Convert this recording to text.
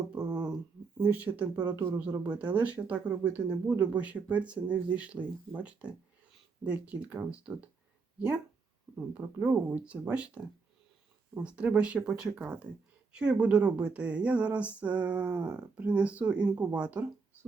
Б нижче температуру зробити. Але ж я так робити не буду, бо ще перці не взійшли. Бачите, декілька ось тут є, ну, прокльовуються, бачите? Ось треба ще почекати. Що я буду робити? Я зараз принесу інкубатор.